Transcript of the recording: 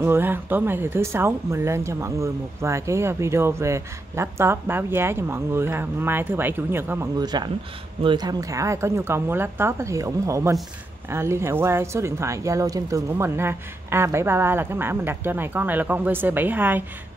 Người ha, tối nay thì thứ sáu mình lên cho mọi người một vài cái video về laptop báo giá cho mọi người ha. Mai thứ bảy chủ nhật có mọi người rảnh, người tham khảo ai có nhu cầu mua laptop thì ủng hộ mình. Liên hệ qua số điện thoại Zalo trên tường của mình ha. A733 là cái mã mình đặt cho này, con này là con VC72.